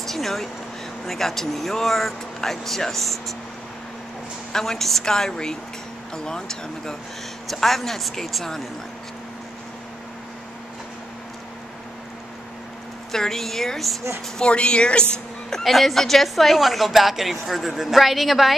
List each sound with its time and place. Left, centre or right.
0.0 s a sound: centre
1.0 s a woman's voice: centre
4.5 s a woman's voice: centre
13.1 s a woman's voice: centre
14.4 s a woman's voice: centre
15.5 s a woman's voice: centre